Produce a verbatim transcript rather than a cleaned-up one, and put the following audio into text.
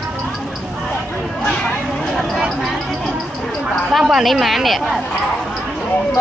បងបងនេះម៉ាននេះ?